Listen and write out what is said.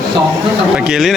2 ทศวรรษ Gelin.